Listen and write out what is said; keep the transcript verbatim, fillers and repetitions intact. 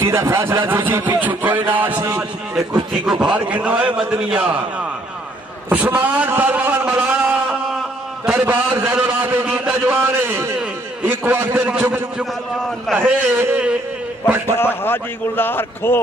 दा फैसला थी पीछू कोई ना आसी, ये कुश्ती को बाहर गिनो है मदनिया। उस्मान पहलवान मलाना दरबार ज़ैनुल आबिदीन दा जवान है। एक वक्त चुप चुप है पट्टा हाजी गुलदार खो।